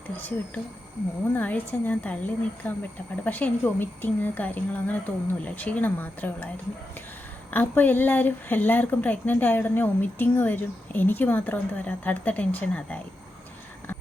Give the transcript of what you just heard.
തിരിച്ചു വിട്ടു. 3 ആഴ്ച ഞാൻ തള്ളി നീക്കാൻ പെട്ട പാട്. പക്ഷേ എനിക്ക് വൊമിറ്റിങ് കാര്യങ്ങൾ അങ്ങനത്തെ ഒന്നുമില്ല, ക്ഷീണം മാത്രമേ ഉള്ളായിരുന്നു. അപ്പോൾ എല്ലാവർക്കും പ്രഗ്നൻ്റ് ആയ ഉടനെ വൊമിറ്റിങ് വരും, എനിക്ക് മാത്രം എന്ത് വരാത്ത. അടുത്ത ടെൻഷൻ അതായി.